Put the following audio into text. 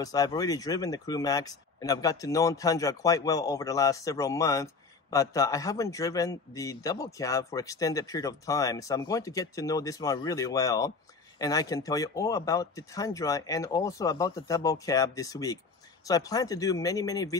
So I've already driven the CrewMax and I've got to know Tundra quite well over the last several months, but I haven't driven the double cab for extended period of time. So I'm going to get to know this one really well, and I can tell you all about the Tundra and also about the double cab this week. So I plan to do many, many videos.